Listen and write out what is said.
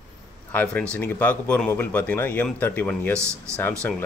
Hi friends, இன்றைக்கி பார்க்க போகிற மொபைல் பார்த்தீங்கன்னா M31s சாம்சங்கில்.